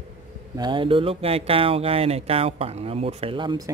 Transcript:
Đấy, đôi lúc gai cao, gai này cao khoảng 1,5 cm.